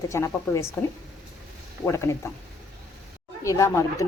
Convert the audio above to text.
శనగపప్పు వేసుకొని ఉడకనిద్దాం. ఇలా మరుగుతున్న.